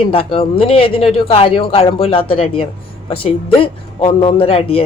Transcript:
ഉണ്ടാക്കുക. ഒന്നിനും ഏതിനൊരു കാര്യവും കഴമ്പും ഇല്ലാത്തൊരടിയാണ്. പക്ഷെ ഇത് ഒന്നൊന്നര അടിയായിരുന്നു.